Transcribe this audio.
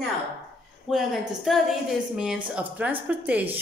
Now, we are going to study this means of transportation.